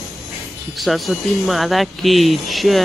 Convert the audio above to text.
Saraswati माता की जय।